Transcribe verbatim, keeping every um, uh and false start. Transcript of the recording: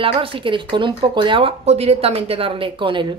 Lavar si queréis con un poco de agua o directamente darle con el